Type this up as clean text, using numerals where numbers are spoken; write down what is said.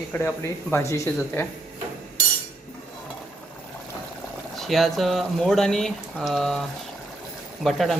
इकडे आपली भाजी शिजत आहे. शियाचं मोड आणि बटाटा.